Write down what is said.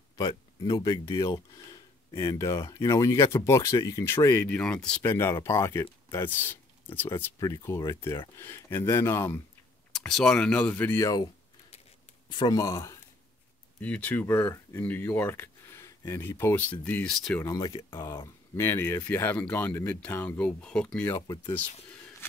But no big deal. And, you know, when you got the books that you can trade, you don't have to spend out of pocket. That's pretty cool right there. And then I saw in another video from a YouTuber in New York, and he posted these two. And I'm like, Manny, if you haven't gone to Midtown, go hook me up with this.